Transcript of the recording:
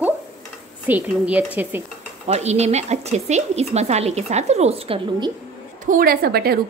सेक लूँगी अच्छे से और इन्हें मैं अच्छे से इस मसाले के साथ रोस्ट कर लूँगी। थोड़ा सा बटर।